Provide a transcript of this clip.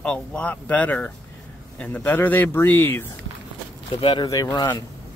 A lot better. And the better they breathe, the better they run.